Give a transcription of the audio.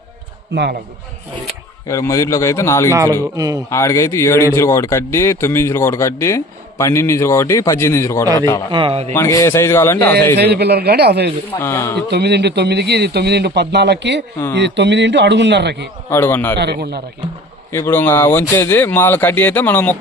4. ఇక్కడ మొదట్లోకి అయితే 4 ఇంచులు, ఆడికైతే 7 ఇంచులు ఒకటి కట్టి, 9 ఇంచులు ఒకటి కట్టి, 12 ఇంచులు ఒకటి, 18 ఇంచులు ఒకటి కట్టాలి. అది. మనకి ఏ సైజు కావాలంటే ఆ సైజు. సైజు పిల్లలు కానీ ఆ సైజు. ఇది 9 ఇంటూ 9కి, ఇది 9 ఇంటూ 14కి, ఇది 9 ఇంటూ అడుగున్నరకి. అడుగున్నారు. అడుగున్నరకి. ఇప్పుడు ఇంకా వంచేది మామూలు కడ్డీ అయితే మనం.